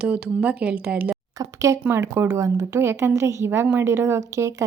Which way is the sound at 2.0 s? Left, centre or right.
Right.